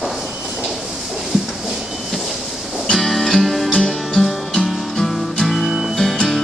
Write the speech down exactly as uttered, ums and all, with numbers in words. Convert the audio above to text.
(no speech)